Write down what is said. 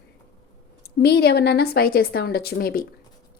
మీరు ఎవరినైనా స్పై చేస్తూ ఉండొచ్చు మేబీ.